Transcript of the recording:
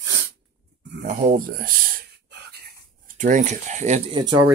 Now hold this. Drink it. It's already.